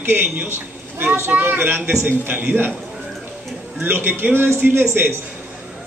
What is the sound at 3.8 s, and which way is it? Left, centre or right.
Speech, right.